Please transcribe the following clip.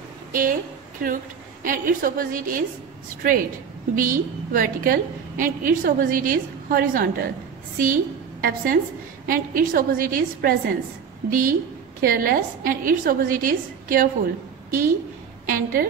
A. Crooked and its opposite is straight. B. Vertical and its opposite is horizontal. C. Absence and its opposite is presence. D. Careless and its opposite is careful. E. Enter.